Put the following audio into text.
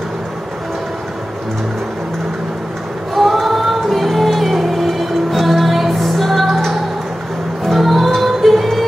O midnight sun.